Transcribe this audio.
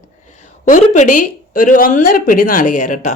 ഒരു 1.5 പിടി നാളികേരം കേട്ടോ.